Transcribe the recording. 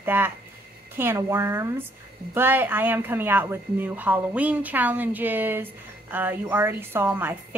That can of worms. But I am coming out with new Halloween challenges. You already saw my